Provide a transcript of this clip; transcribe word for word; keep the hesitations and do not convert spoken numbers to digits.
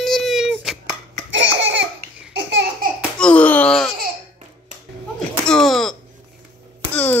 Uh. Uh. Uh.